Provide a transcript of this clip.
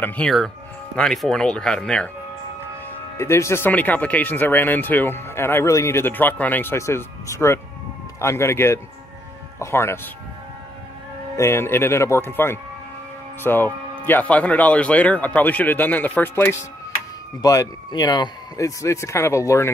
Them here, 94 and older had them there. There's just so many complications I ran into, and I really needed the truck running, so I said, screw it, I'm going to get a harness. And it ended up working fine. So, yeah, $500 later, I probably should have done that in the first place, but, you know, it's a kind of a learning.